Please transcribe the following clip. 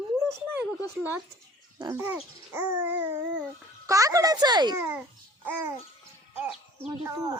मूडच नाही ग कसलाच. काय करायचंय? माझ्या.